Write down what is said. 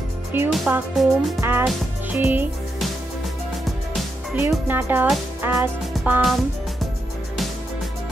Ryu Pakpoom as She, Luke Natat as Palm.